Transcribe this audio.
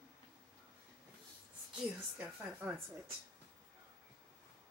Excuse, gotta find an on switch.